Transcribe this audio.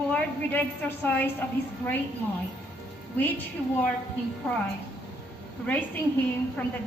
Lord, with the exercise of his great might, which he worked in Christ, raising him from the